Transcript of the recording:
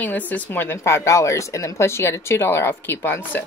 This is more than $5, and then plus you got a $2 off coupon, so.